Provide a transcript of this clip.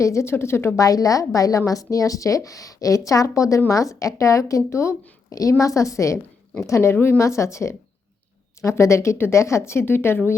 এই যে ছোট ছোট বাইলা বাইলা মাছ নিয়ে আসছে, এই 4 পদের মাছ। একটা কিন্তু মাছ আছে এখানে, রুই মাছ আছে, আপনাদেরকে একটু দেখাচ্ছি। দুইটা রুই।